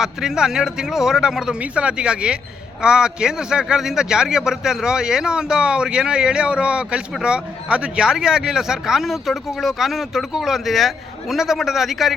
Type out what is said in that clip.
10ರಿಂದ 12 ತಿಂಗಳು ಹೋರಾಟ ಮಾಡಿದ್ರು ಮೀಸಲಾತಿಗಾಗಿ. ಕೇಂದ್ರ ಸರ್ಕಾರದಿಂದ ಜಾರಿಗೆ ಬರುತ್ತೆ ಅಂದರು. ಏನೋ ಒಂದು ಅವ್ರಿಗೇನೋ ಹೇಳಿ ಅವರು ಕಳಿಸ್ಬಿಟ್ರು. ಅದು ಜಾರಿಗೆ ಆಗಲಿಲ್ಲ ಸರ್. ಕಾನೂನು ತೊಡಕುಗಳು, ಕಾನೂನು ತೊಡಕುಗಳು ಅಂತಿದೆ. ಉನ್ನತ ಮಟ್ಟದ ಅಧಿಕಾರಿ.